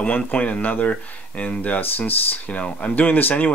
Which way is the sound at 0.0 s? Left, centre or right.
Left.